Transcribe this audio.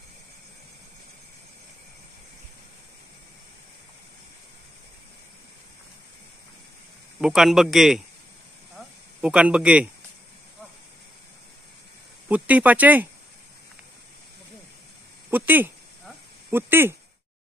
Bukan bege. Bukan bege. Putih, Pace. Putih. Putih.